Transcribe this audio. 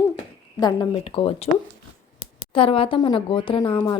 దండం పెట్టుకోవచ్చు. తర్వాత మన గోత్రనామాలు.